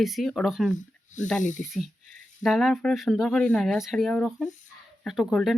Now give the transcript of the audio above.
দিছি, ওরকম ডালি দিছি। ডালার পরে সুন্দর করে নাড়িয়া ছাড়িয়া ওরকম একটু গোল্ডেন।